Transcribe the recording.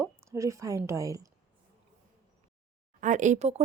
Refined oil. আর এই পকোড়া।